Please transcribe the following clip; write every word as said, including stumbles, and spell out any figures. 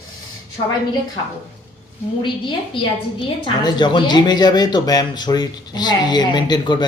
সবাই মিলে খাবো, মুড়ি দিয়ে, পেঁয়াজি দিয়ে, চানাচুর মানে যখন দিয়ে। জিমে যাবে তো ব্যায়াম, শরীর ইয়ে হ্যাঁ, হ্যাঁ। মেনটেন করবে।